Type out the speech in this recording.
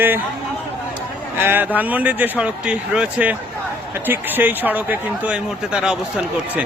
ধানমন্ডির যে সড়কটি রয়েছে ঠিক সেই সড়কে কিন্তু এই মুহূর্তে তারা অবস্থান করছে।